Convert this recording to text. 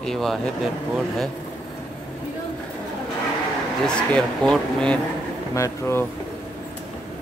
ये वाहिद एयरपोर्ट है जिसके एयरपोर्ट में मेट्रो।